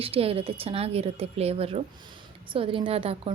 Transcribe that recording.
ಟೇಸ್ಟಿಯಾಗಿರುತ್ತೆ, ಚೆನ್ನಾಗಿರುತ್ತೆ flavour. So ಅದರಿಂದ ಅದು ಹಾಕ್ಕೊಂಡು.